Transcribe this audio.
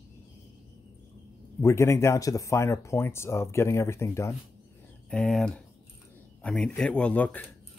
We're getting down to the finer points of getting everything done. And I mean, it will look